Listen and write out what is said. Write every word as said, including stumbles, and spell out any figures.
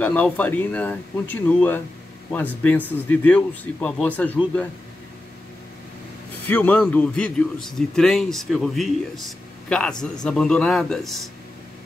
Canal Farina continua com as bênçãos de Deus e com a vossa ajuda, filmando vídeos de trens, ferrovias, casas abandonadas.